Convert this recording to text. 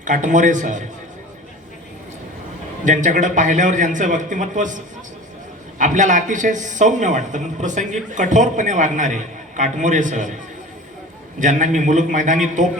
काटमोरे sir, ज्यांच्याकडे पाहिल्यावर ज्यांचं व्यक्तिमत्व आपल्याला अतिशय सौम्य वाटतं, पण प्रसंगी कठोरपणे वागणारे काटमोरे सर, ज्यांना मी मुलुक मैदानी तोप.